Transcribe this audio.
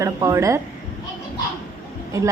Powder. ఇలా.